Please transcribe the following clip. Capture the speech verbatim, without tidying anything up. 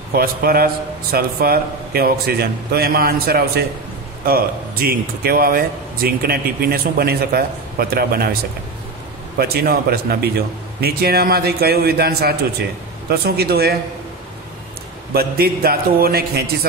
Phosphorus, sulphur કે oxygen? તો એમાં આન્સર આવશે અ, ઝીંક. કેવો આવે? ઝીંકને ટીપીને શું બની શકાય? પતરા બનાવી શકાય. પછીનો પ્રશ્ન બીજો, નીચેનામાંથી કયું વિધાન સાચું છે? તો શું કીધું એ? બધી જ ધાતુઓને ખેંચી.